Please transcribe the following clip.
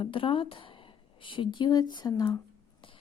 Квадрат, що ділиться на.